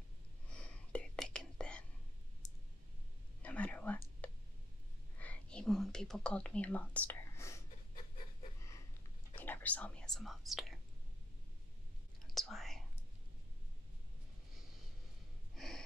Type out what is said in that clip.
Through thick and thin. No matter what. Even when people called me a monster. You never saw me as a monster. That's why.